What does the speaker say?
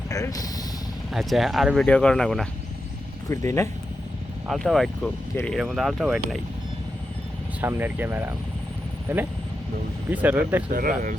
আচ্ছা, আর ভিডিও করো না কোনা করে দিই না। আলট্রা ওয়াইড কো কেরি, এর মধ্যে আলট্রা ওয়াইড নাই। সামনের ক্যামেরা, তাই না? পিছের দেখছো।